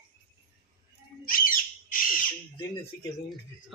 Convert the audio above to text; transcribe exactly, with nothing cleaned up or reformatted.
দিনে থেকে।